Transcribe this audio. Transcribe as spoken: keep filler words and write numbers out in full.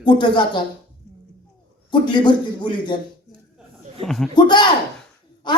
कुठं जाताल? कुठली भरतीत बोली त्याल? कुठं?